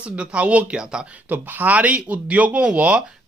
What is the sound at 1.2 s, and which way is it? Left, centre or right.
Speech, right.